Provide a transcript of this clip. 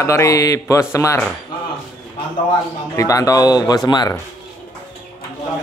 Tori Bos Semar. Pantauan. Dipantau Bos Semar.